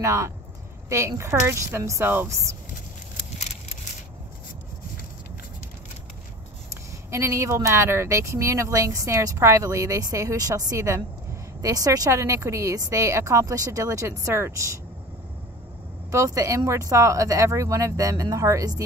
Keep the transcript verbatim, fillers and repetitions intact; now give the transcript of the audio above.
Not. They encourage themselves in an evil matter. They commune of laying snares privately. They say, who shall see them? They search out iniquities. They accomplish a diligent search. Both the inward thought of every one of them and the heart is